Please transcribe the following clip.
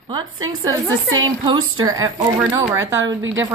Well, that stinks that it's the same poster over and over. I thought it would be different.